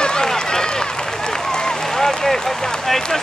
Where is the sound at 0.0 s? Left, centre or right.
Left.